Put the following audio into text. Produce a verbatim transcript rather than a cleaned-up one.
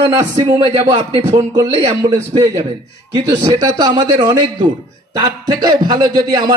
নার্সিংহোমে যাব, আপনি ফোন করলেই অ্যাম্বুলেন্স পেয়ে যাবেন, কিন্তু সেটা তো আমাদের অনেক দূর। তার থেকেও ভালো যদি আমার।